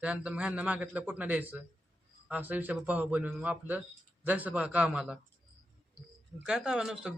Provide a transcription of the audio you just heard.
त्यानंतर मग ह्यांना मागितलं कुठनं द्यायचं, असं विषय भाऊ बनवून मग आपलं जायचं बघा कामाला. काय तावा नुसतं.